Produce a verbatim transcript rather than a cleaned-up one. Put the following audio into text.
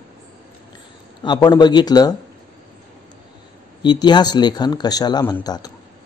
आपण बघितलं इतिहास लेखन कशाला म्हणतात.